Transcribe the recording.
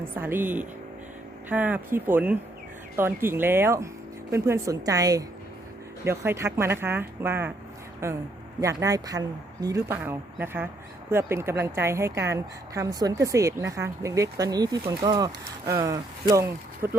สาลี่ ถ้าพี่ฝน ตอนกิ่งแล้วเพื่อนๆสนใจ เดี๋ยวค่อยทักมานะคะว่า อยากได้พันธุ์นี้หรือเปล่านะคะ เพื่อเป็นกำลังใจให้การทำสวนเกษตรนะคะเล็กๆตอนนี้พี่ฝนก็ ลองทดลอง